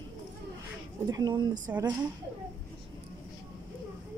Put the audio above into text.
ودي إحنا قلنا سعرها.